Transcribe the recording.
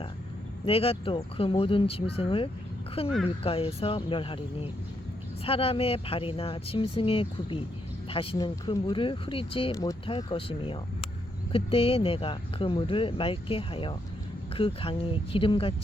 내가 또 그 모든 짐승을 큰 물가에서 멸하리니 사람의 발이나 짐승의 굽이 다시는 그 물을 흐리지 못할 것이며 그때에 내가 그 물을 맑게 하여 그 강이 기름같이.